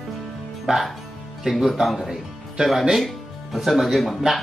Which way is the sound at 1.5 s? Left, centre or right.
Centre.